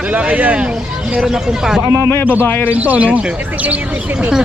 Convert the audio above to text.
Lalaki yan. Meron na pong Baka mamaya babae rin to, no? Kasi ganyan din si Mika.